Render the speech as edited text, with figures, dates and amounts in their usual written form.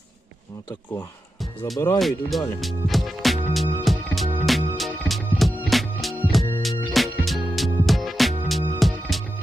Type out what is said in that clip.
Отако. Забираю, йду далі.